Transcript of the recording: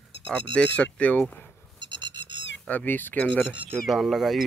आप देख सकते हो अभी इसके अंदर जो धान लगाई हुई।